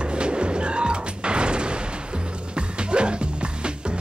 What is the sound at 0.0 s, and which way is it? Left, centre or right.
Music, right.